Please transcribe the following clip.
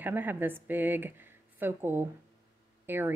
Kind of have this big focal area.